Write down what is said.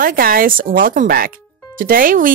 Hi guys, welcome back. Today we